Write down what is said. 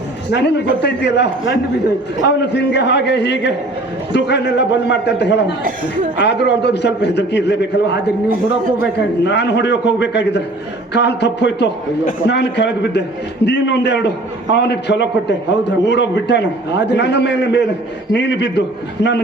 ನನಗೆ ಗೊತ್ತೈತಿಯಲ್ಲ. ನಂದು ಬಿದ್ದೋಯ್ತು. ಅವನು ಸಿಂಗೆ ಹಾಗೆ ಹೀಗೆ ದುಕಾನೆಲ್ಲ ಬಂದ್ ಮಾಡ್ತೆ ಅಂತ ಹೇಳ. ಆದ್ರೂ ಅದೊಂದು ಸ್ವಲ್ಪ ಹೆದರಿಕೆ ಇರ್ಲೇಬೇಕಲ್ವ? ಆದ್ರೆ ನೀವು ಹೊಡಕ್ ಹೋಗ್ಬೇಕಾಗಿ. ನಾನು ಹೊಡೆಯೋಕೆ ಹೋಗ್ಬೇಕಾಗಿದ್ರೆ ಕಾಲ್ ತಪ್ಪೋಯ್ತು, ನಾನು ಕೆಳಗೆ ಬಿದ್ದೆ. ನೀನೊಂದೆರಡು ಅವನಿಗೆ ಚಲೋ ಕೊಟ್ಟೆ. ಹೌದು. ಓಡೋಗ್ ಬಿಟ್ಟಾನ. ನನ್ನ ಮೇಲೆ ಮೇಲೆ ನೀನು ಬಿದ್ದು ನನ್ನ.